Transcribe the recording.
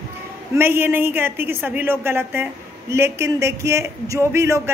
मैं ये नहीं कहती कि सभी लोग गलत हैं, लेकिन देखिए जो भी लोग।